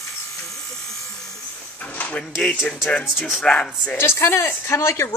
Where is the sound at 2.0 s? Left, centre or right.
Left.